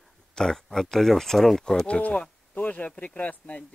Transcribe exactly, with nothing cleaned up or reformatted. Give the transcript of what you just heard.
Так, отойдем в сторонку от этого. О, тоже прекрасное.